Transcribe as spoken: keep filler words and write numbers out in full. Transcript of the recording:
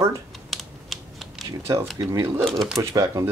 As you can tell, it's giving me a little bit of pushback on this.